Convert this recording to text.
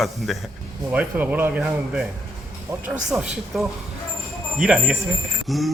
같은데. 뭐 와이프가 뭐라 하긴 하는데 어쩔 수 없이 또 일 아니겠습니까?